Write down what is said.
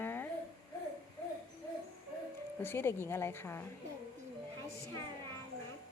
หนูชื่อเด็กหญิงอะไรคะ เด็กหญิงพัชรานัท